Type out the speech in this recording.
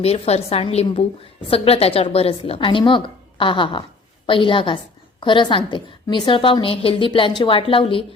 फरसाण, लिंबू सगळं त्याच्यावर बरसलं आणि मग आहा हा, पहिला घास. खरं सांगते, मिसळपावने हेल्दी प्लॅनची वाट लावली.